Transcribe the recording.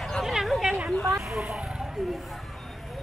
Cái nào nó kêu ngậm.